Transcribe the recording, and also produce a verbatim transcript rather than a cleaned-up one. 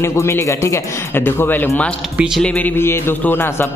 को मिलेगा, ठीक है। देखो भाई लोग मस्त पिछले बेरी भी ये दोस्तों ना सब।